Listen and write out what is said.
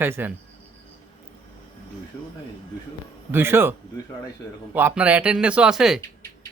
খাইছেন? 200 বোধ হয়, 200। 200? 200 250 এরকম। ও, আপনার অ্যাটেন্ডেন্সও আছে?